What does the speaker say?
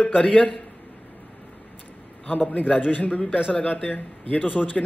Career, हम अपनी graduation पे भी पैसा लगाते हैं, ये तो सोच के।